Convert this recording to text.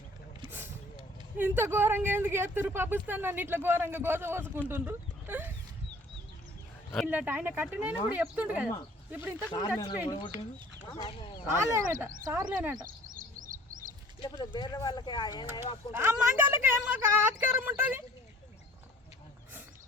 ఇంత ఘోరంగా ఎందుకు ఎత్తురు? పంపిస్తాను నన్ను ఇట్లా ఘోరంగా గోస పోసుకుంటుండ్రు. ఇలాంటి ఆయన కట్టినైనా కూడా చెప్తుండు కదా. ఇప్పుడు ఇంతకు ముందు చచ్చిపోయిండు. రాలేనట, సార్లేనట. లేకపోతే వేరే వాళ్ళకి ఆ మండలకి ఏమో అధికారం ఉంటుంది.